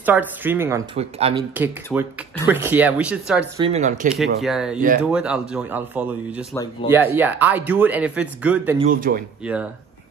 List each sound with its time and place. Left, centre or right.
0.0 s speech: centre
1.5 s speech: centre
3.6 s speech: centre
4.4 s speech: centre
6.5 s speech: centre
6.9 s speech: centre
8.7 s speech: right
9.4 s speech: centre